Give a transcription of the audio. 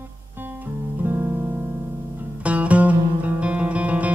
(no speech)